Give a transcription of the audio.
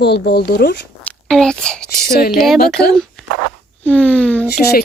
Bol bol durur. Evet. Şöyle bakın. Bakalım. Şu